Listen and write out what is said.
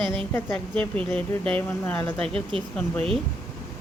నేను ఇంకా check చేపించలేదు, diamond వాళ్ళ దగ్గర తీసుకొని పోయి.